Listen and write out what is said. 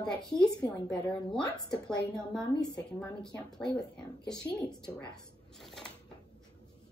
That he's feeling better and wants to play. No, mommy's sick and mommy can't play with him because she needs to rest.